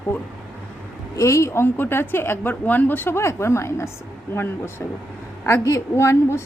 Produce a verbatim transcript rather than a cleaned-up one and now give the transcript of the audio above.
Four. এই অঙ্কটা আছে, একবার ওয়ান বসাবো, একবার মাইনাস ওয়ান বসাবো। আগে ওয়ান বসে।